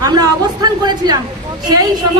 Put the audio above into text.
আমরা অবস্থান করেছিলাম, সেই সময়।